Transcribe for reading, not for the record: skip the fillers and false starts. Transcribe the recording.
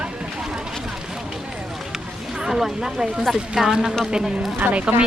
อร่อยมากเลย รู้สึกร้อนแล้วก็เป็นอะไรก็ไม่